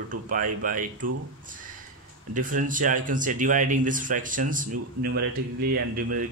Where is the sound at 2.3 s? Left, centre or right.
Right.